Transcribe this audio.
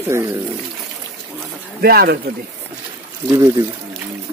দে আর দিবে দিবে।